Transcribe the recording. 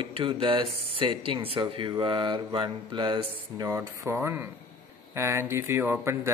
To the settings of your OnePlus Nord phone, and if you open